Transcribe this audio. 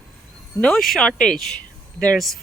No shortage. There's